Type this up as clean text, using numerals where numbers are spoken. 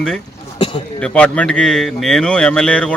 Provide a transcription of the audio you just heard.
డిపార్ట్మెంట్కి నేను ఎమ్మెల్యే.